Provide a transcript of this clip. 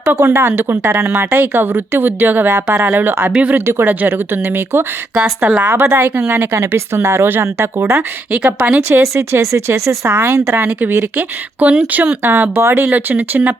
తప్పకుండా అందుకుంటారనమాట. ఇక వృత్తి ఉద్యోగ వ్యాపారాలలో అభివృద్ధి కూడా జరుగుతుంది. మీకు కాస్త లాభదాయకంగానే కనిపిస్తుంది ఆ రోజంతా కూడా. ఇక పని చేసి చేసి చేసి సాయంత్రానికి వీరికి కొంచెం బాడీలో చిన్న చిన్న